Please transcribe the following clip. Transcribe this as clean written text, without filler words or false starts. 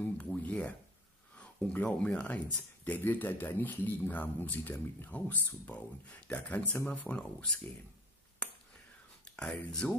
Bruyère. Und glaub mir eins, der wird da nicht liegen haben, um sich damit ein Haus zu bauen. Da kannst du mal von ausgehen. Also.